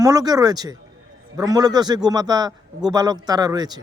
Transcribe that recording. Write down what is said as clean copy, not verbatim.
ব্রহ্মলোকেও রয়েছে, ব্রহ্মলোকেও সেই গোমাতা গোবালক তারা রয়েছে।